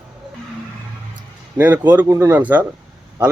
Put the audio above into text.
నేను కోరుకుంటున్నాను సార్.